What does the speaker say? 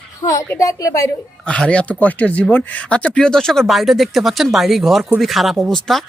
হ্যাঁ, কে ডাকলে বাইরে। আরে এত কষ্টের জীবন। আচ্ছা প্রিয় দর্শক, আর বাড়িটা দেখতে পাচ্ছেন, বাইরে ঘর খুবই খারাপ অবস্থা।